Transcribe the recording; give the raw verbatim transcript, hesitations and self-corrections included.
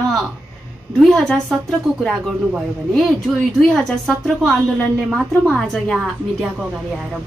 दुई हजार सत्रको कुरा गर्नुभयो भने जो दुई हजार सत्रको आन्दोलनले मात्र म आज यहाँ मिडियाको अगाडि आएर।